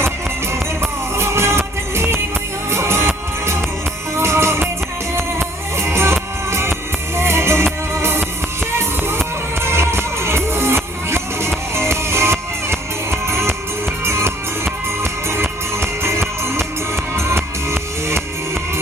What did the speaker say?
ลงรอฉันให้งอย ต่อไม่ใช่ แม่ต้องรอเจ็บตัว